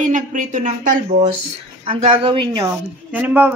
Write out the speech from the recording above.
Nagprito ng talbos, ang gagawin nyo, halimbawa,